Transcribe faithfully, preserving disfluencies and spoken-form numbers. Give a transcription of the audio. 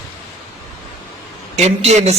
M T N S.